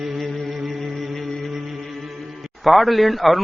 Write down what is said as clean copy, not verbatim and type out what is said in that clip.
பாடல் எண்.